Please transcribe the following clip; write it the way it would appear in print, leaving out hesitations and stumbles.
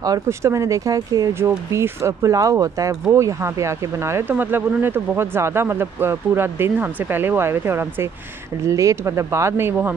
और कुछ तो मैंने देखा है कि जो बीफ पुलाव होता है वो यहाँ पे आके बना रहे हैं। तो मतलब उन्होंने तो बहुत ज़्यादा मतलब पूरा दिन हमसे पहले वो आए हुए थे और हमसे लेट मतलब बाद में ही वो हम।